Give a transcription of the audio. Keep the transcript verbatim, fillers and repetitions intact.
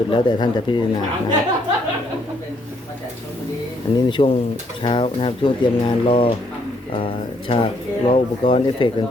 แล้วแต่ท่านจะพิจารณานะครับ อันนี้ในช่วงเช้านะครับ ช่วงเตรียมงานรอเอ่อฉากรออุปกรณ์เอฟเฟกต์.